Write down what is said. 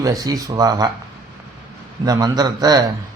வசி சுவாகா. இந்த மந்திரத்தை